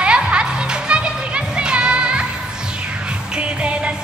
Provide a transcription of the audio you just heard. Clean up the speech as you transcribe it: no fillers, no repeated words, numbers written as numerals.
바퀴 신나게 즐겨주세요. 그대.